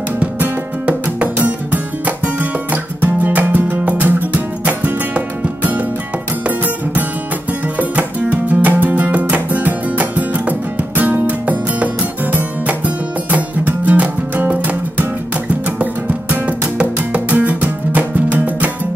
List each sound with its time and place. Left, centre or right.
0.8 s music: right